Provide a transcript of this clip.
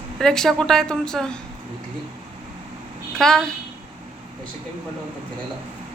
रिक्षा कुठं आहे तुमचं? विकली. का? पैसे कमी पडले होते फिरायला.